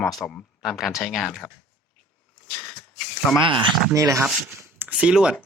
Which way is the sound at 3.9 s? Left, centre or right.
Right.